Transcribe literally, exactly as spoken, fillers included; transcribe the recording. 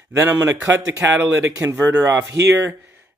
Then I'm gonna cut the catalytic converter off here.